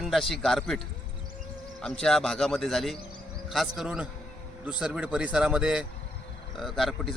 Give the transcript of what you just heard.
अशी गारपीट आमच्या भागामध्ये झाली. खास करून दुसरबीड परिसरामध्ये गारपिटीचा.